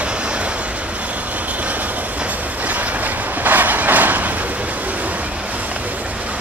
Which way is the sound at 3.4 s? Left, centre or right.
Right.